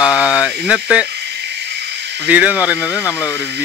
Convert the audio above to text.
ഇന്നത്തെ വീഡിയോ എന്ന് പറയുന്നത് നമ്മൾ ഒരു